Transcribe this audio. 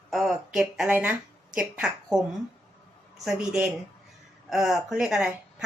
เก็บอะไรนะ เก็บผักขม สวีเดน เขาเรียกอะไร